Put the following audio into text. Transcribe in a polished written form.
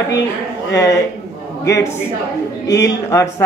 Gets ill or.